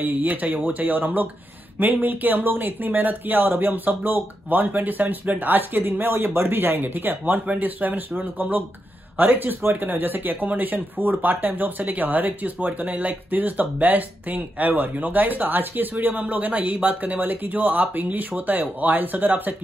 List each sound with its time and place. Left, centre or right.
0.0 s speech: right